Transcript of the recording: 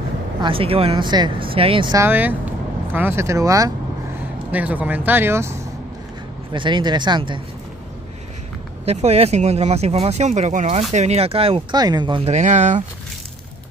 Así que bueno, no sé, si alguien sabe, conoce este lugar, deje sus comentarios, porque sería interesante. Después voy a ver si encuentro más información, pero bueno, antes de venir acá he buscado y no encontré nada.